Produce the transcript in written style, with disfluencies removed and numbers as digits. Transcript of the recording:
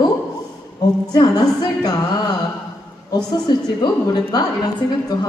없지 않았을까, 없었을지도 모른다 이런 생각도.